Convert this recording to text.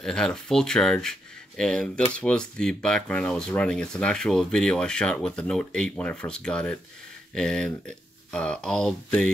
It had a full charge, and this was the background I was running. It's an actual video I shot with the Note8 when I first got it, and all day